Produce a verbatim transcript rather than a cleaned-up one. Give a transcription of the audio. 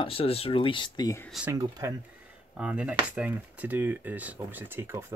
That's us released the single pin, and the next thing to do is obviously take off the